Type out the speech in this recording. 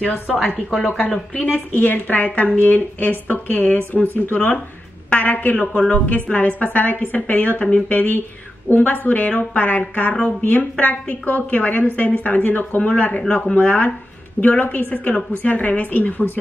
Aquí colocas los Kleenex y él trae también esto que es un cinturón para que lo coloques. La vez pasada que hice el pedido también pedí un basurero para el carro bien práctico, que varios de ustedes me estaban diciendo cómo lo acomodaban. Yo lo que hice es que lo puse al revés y me funcionó.